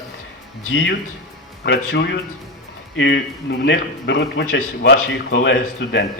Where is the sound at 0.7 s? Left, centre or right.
Left.